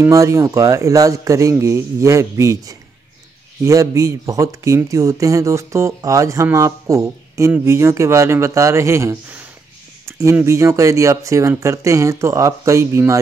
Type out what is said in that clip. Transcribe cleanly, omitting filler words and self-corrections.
बीमारियों का इलाज करेंगे यह बीज। यह बीज बहुत कीमती होते हैं दोस्तों। आज हम आपको इन बीजों के बारे में बता रहे हैं। इन बीजों का यदि आप सेवन करते हैं तो आप कई बीमारी।